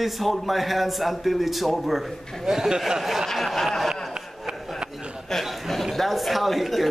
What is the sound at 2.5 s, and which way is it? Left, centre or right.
Speech, centre.